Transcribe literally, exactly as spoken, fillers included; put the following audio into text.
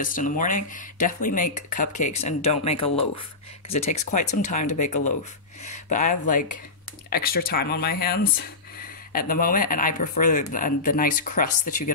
In the morning, definitely make cupcakes and don't make a loaf because it takes quite some time to bake a loaf. But I have like extra time on my hands at the moment, and I prefer the, the nice crust that you get.